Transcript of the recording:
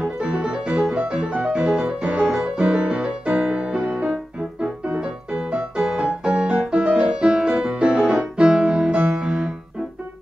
(no speech)